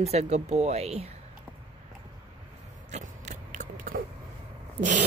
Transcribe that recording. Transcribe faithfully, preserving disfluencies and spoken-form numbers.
A good boy.